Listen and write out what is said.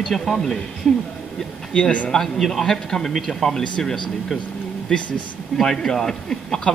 Your family. Yes, I have to come and meet your family seriously because this is my God. I can't.